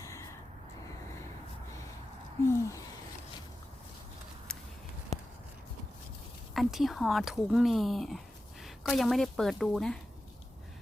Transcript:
นี่ อันที่ห่อถุงนี่ ก็ยังไม่ได้เปิดดูนะ